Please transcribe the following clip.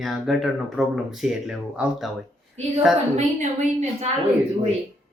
ત્યાં ગટરનો પ્રોબ્લેમ છે એટલે આવતા હોય. એ લોકો મહિને મહિને ચાલુ જ હોય.